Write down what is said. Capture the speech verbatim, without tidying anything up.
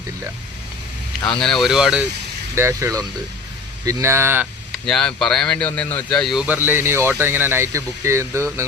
ഇല്ല. അങ്ങനെ ഒരുപാട് ഡാഷുകളുണ്ട്. പിന്നെ ഞാൻ പറയാൻ വേണ്ടി വന്നതെന്ന് വെച്ചാൽ, യൂബറിൽ ഇനി ഓട്ടോ ഇങ്ങനെ നൈറ്റ് ബുക്ക് ചെയ്ത് നിങ്ങൾ.